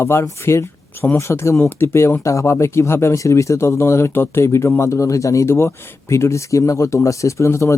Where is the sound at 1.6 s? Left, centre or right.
Left.